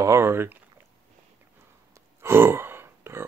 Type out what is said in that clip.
All right. They're